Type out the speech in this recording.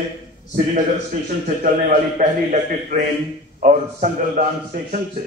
Srinagar station से चलने वाली पहली इलेक्ट्रिक ट्रेन और संगलदान स्टेशन से।